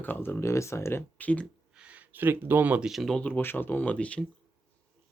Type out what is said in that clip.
Kaldırılıyor vesaire. Pil sürekli dolmadığı için, doldur boşalt olmadığı için.